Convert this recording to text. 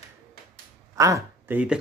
Ah, ¿te diste